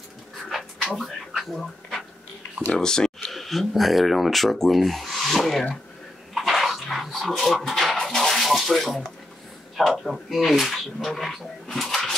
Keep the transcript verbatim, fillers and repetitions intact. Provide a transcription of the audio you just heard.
Okay, well. Never seen. I had it on the truck with me. Yeah. Just open it. I don't want to put it on top of them eggs, you know what I'm saying?